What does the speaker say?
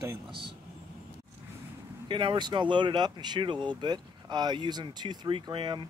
Stainless. Okay, now we're just going to load it up and shoot a little bit using 2 3-gram